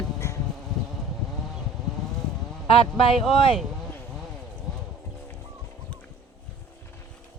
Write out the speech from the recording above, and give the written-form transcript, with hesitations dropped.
อัดใบอ้อย